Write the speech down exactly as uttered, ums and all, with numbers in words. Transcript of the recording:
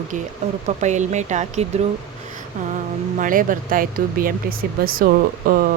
ಅವರು ಪಾಪ ಹೆಲ್ಮೆಟ್ ಹಾಕಿದ್ರು. ಮಳೆ ಬರ್ತಾಯಿತ್ತು. B M T C bus.